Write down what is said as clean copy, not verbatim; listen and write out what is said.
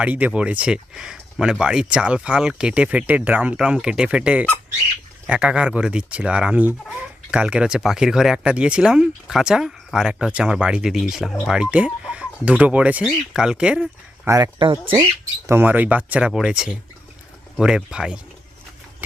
বাড়িতে পড়েছে, মানে বাড়ির চাল ফাল কেটে ফেটে, ড্রাম ট্রাম কেটে ফেটে একাকার করে দিচ্ছিল। আর আমি কালকের হচ্ছে পাখির ঘরে একটা দিয়েছিলাম খাঁচা, আর একটা হচ্ছে আমার বাড়িতে দিয়েছিলাম। বাড়িতে দুটো পড়েছে কালকের, আর একটা হচ্ছে তোমার ওই বাচ্চারা পড়েছে। ওরে ভাই।